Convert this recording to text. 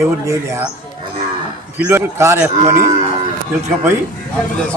ఎవరు లేలే. పిల్లలు కారు వేసుకొని పిలుచుకుపోయి.